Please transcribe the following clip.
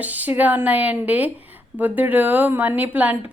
ఫ్రెష్గా ఉన్నాయండి. బుద్ధుడు మనీ ప్లాంట్.